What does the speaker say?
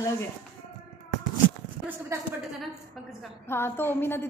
अलग है। उसका भी बर्थडे था ना पंकज का। हाँ तो मीना दीदी।